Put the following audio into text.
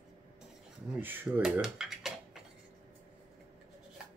Let me show you.